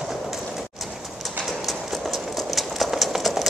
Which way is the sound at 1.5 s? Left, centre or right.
Centre.